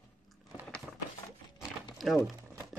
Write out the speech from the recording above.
Oh,